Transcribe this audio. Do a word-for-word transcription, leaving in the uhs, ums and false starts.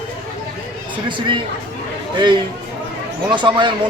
শ্রী শ্রী এই মনসা মায়ের।